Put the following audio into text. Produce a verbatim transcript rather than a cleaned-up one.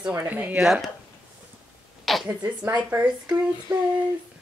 Ornament. Yep. Because it's my first Christmas.